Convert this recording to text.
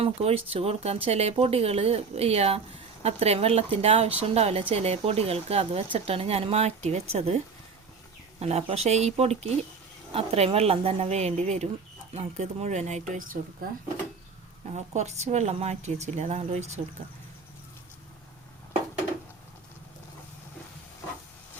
നമുക്ക് ഒഴിച്ചു കൊടുക്കാം. ചില പൊടികൾ അത്രയും വെള്ളത്തിന്റെ ആവശ്യം ഉണ്ടാവില്ല ചില പൊടികൾക്ക്. അത് വെച്ചിട്ടാണ് ഞാൻ മാറ്റി വെച്ചത്. പക്ഷേ ഈ പൊടിക്ക് അത്രയും വെള്ളം തന്നെ വേണ്ടി വരും. നമുക്കിത് മുഴുവനായിട്ട് ഒഴിച്ചു കൊടുക്കാം. ഞങ്ങൾ കുറച്ച് വെള്ളം മാറ്റി വെച്ചില്ല, അതങ്ങോട്ട് ഒഴിച്ചു കൊടുക്കാം.